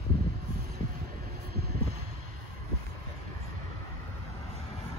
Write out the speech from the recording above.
(no speech)